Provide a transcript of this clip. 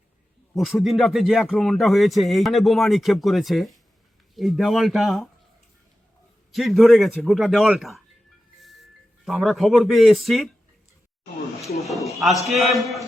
পরশুদিন রাতে যে আক্রমণটা হয়েছে, এইখানে বোমা নিক্ষেপ করেছে, এই দেওয়ালটা চিট ধরে গেছে, গোটা দেওয়ালটা। তো আমরা খবর পেয়ে এসেছি। আজকে।